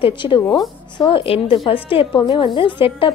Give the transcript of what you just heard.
வச்சுடுவோம். So எந்த first எப்போவுமே வந்து செட்டப்.